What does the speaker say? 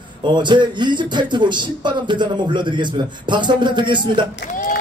제 2집 타이틀곡 신바람 들던 한번 불러드리겠습니다. 박수 한번 부탁드리겠습니다.